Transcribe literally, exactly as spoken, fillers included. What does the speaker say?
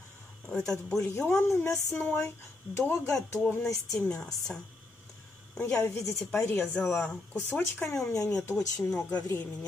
этот бульон мясной до готовности мяса. Я, видите, порезала кусочками, у меня нет очень много времени.